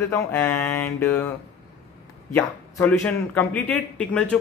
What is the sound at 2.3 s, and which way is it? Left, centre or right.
A man's voice, centre.